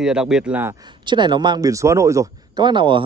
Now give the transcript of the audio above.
Thì đặc biệt là chiếc này nó mang biển số Hà Nội rồi. Các bác nào ở